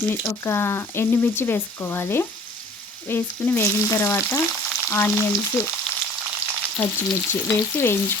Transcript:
ఒక ఎండుమిర్చి వేసుకోవాలి. వేసుకుని వేగిన తర్వాత ఆనియన్స్, పచ్చిమిర్చి వేసి వేయించుకోవాలి.